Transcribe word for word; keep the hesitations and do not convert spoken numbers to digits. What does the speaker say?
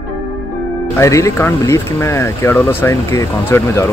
I really can't believe कि मैं के डॉलर साइन के कॉन्सर्ट में जा रहा हूँ।